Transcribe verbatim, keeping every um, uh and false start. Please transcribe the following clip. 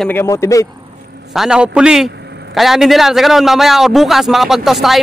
Motivate. Sana hopefully, kayanin nila sa ganun mamaya or bukas makapag-toss tayo.